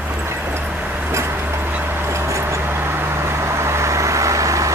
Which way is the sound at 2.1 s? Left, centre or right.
Right.